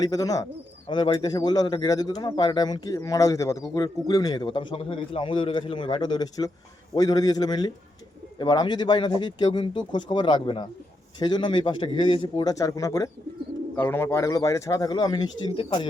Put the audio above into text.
পেতো না, আমাদের বাড়িতে এসে বললো অতটা গেরা যেত না, পায়রাটা এমনকি মারাও যেতে পারতো, কুকুরেও নিয়ে যেতে পারতো। আমি সঙ্গে সঙ্গে দেখেছিলাম, আমিও দৌড়ে গেছিলাম, ওই ভাইটাও দৌড়ে এসেছিলো, ওই ধরে দিয়েছিলো মেনলি। এবার আমি যদি বাড়ি না থাকি কেউ কিন্তু খোঁজখবর রাখবে না, সেই জন্য আমি এই পাশটা ঘিরে দিয়েছি পুরোটা চারকোনা করে, কারণ আমার পায়রাগুলো বাইরে ছাড়া থাকলেও আমি নিশ্চিন্তে কাজে।